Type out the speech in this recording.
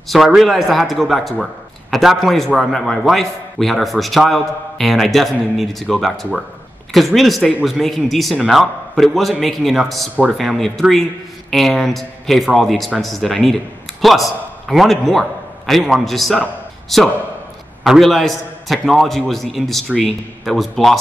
So I realized I had to go back to work. At that point is where I met my wife, we had our first child, and I definitely needed to go back to work. Because real estate was making decent amount, but it wasn't making enough to support a family of three and pay for all the expenses that I needed. Plus, I wanted more. I didn't want to just settle. So I realized technology was the industry that was blossoming.